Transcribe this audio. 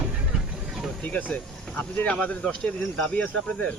তো ঠিক আছে, আপনি যদি আমাদের 10 টাকা দিয়েছেন, দাবি আছে আপনাদের?